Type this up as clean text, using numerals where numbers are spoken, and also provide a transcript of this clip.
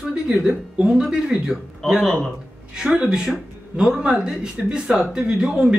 Bir girdim. Onda bir video. Yani Allah Allah. Şöyle düşün. Normalde işte bir saatte video 10 bin.